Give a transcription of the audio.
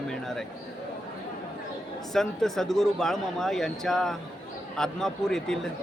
मिळणार आहे. संत सद्गुरू बाळूमामा यांच्या आदमापूर येथील.